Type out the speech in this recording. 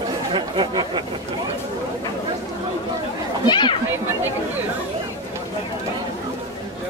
Geef maar een dikke kus.